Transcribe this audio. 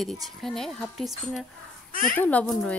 দিচ্ছি। এখানে হাফ টিস্পুনের মতো লবণ রয়েছে।